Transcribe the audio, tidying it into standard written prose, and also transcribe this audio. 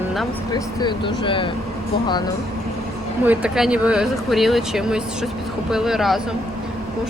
Нам з Христою дуже погано. Ми таке ніби захворіли чимось, щось підхопили разом. Тому